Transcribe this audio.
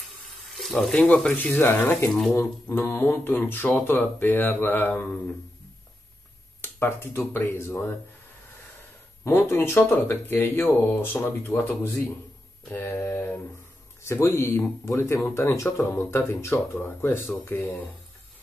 No, tengo a precisare, non è che non monto in ciotola per partito preso. Monto in ciotola perché io sono abituato così. Se voi volete montare in ciotola, montate in ciotola. Questo che.